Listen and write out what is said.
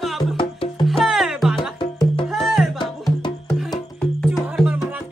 बाबू, हे बालक, हे बाबू, चूहड़मल महाराज।